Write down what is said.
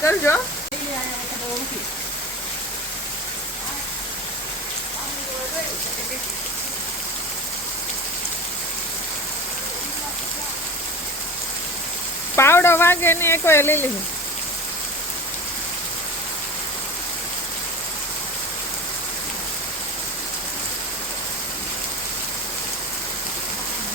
કરજો. પાવડો વાગે ને કોઈ લઈ લીધું.